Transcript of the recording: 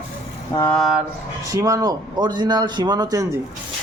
আর শিমানো, original শিমানো Gingee.